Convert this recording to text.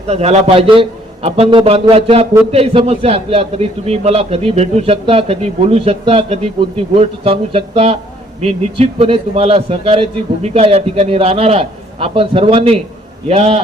झाला पाहिजे. अपंग बांधवाच्या कोणत्याही समस्या असल्या तरी तुम्ही मला कधी भेटू शकता, कधी बोलू शकता, कधी कोणती गोष्ट सांगू शकता. मी निश्चितपणे तुम्हाला सहकार्याची भूमिका या ठिकाणी राहणार आहे. आपण सर्वांनी या.